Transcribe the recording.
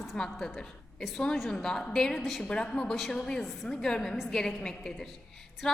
Yansıtmaktadır ve sonucunda devre dışı bırakma başarılı yazısını görmemiz gerekmektedir.